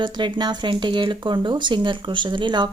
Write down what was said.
ಥ್ರೆಡ್ನ ಫ್ರಂಟಿಗೆ ಎಳ್ಕೊಂಡು single ಕ್ರೋಶದಲ್ಲಿ lock.